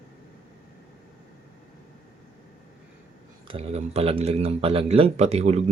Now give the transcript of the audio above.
Talagang palaglag ng palaglag, pati hulog.